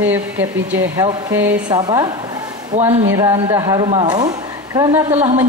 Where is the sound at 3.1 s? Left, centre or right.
Centre.